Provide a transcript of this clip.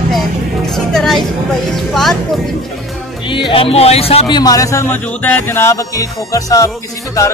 है। इसी तरह इस पार्क को भी। जी, MOI साहब भी हमारे साथ मौजूद है, जनाब अकील खोकर साहब, किसी भी।